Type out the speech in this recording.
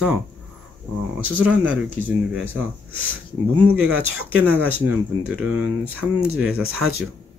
수술한 날을 기준으로 해서 몸무게가 적게 나가시는 분들은 3주에서 4주.